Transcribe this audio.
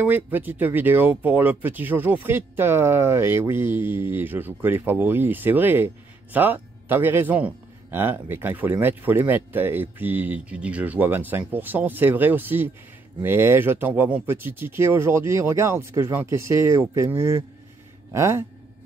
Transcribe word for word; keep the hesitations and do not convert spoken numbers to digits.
Oui, petite vidéo pour le petit Jojo Frites. Et oui, je joue que les favoris, c'est vrai. Ça, t'avais raison. Hein, mais quand il faut les mettre, il faut les mettre. Et puis, tu dis que je joue à vingt-cinq pour cent, c'est vrai aussi. Mais je t'envoie mon petit ticket aujourd'hui. Regarde ce que je vais encaisser au P M U. Hein?